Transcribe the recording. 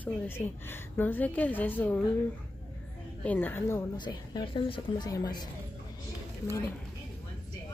Ese, no sé qué es eso, un enano, no sé. La verdad no sé cómo se llama eso. Miren.